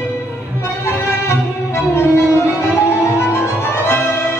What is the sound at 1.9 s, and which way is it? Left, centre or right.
Music, left.